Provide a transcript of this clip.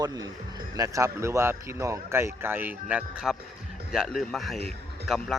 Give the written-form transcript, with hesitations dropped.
นะครับ หรือว่าพี่น้องใกล้ไกลนะครับ อย่าลืมมาให้กำลัง